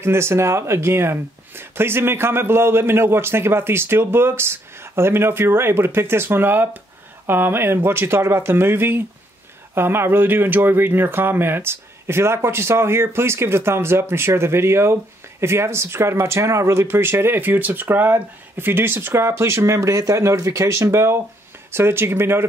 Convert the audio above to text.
This one out again. Please leave me a comment below. Let me know what you think about these steelbooks. Let me know if you were able to pick this one up and what you thought about the movie. I really do enjoy reading your comments. If you like what you saw here, please give it a thumbs up and share the video. If you haven't subscribed to my channel, I really appreciate it if you would subscribe. If you do subscribe, please remember to hit that notification bell so that you can be notified.